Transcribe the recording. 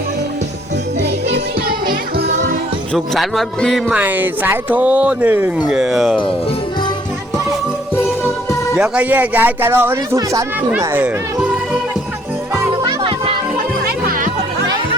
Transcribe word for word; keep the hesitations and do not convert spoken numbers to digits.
สุขสันต์วันปีใหม่สายโทหนึ่งเออ เดี๋ยวก็แยกย้ายกันแล้ววันนี้สุขสันต์ปีใหม่เออ ได้ผาคนหนึ่งได้